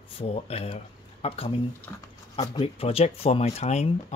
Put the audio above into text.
For a upcoming upgrade project for my time.